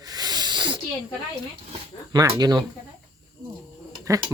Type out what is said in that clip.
เจนก็ได้ไหม มากอยู่เนาะ ฮะ